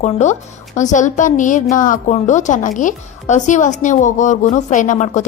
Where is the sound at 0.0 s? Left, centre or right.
Left.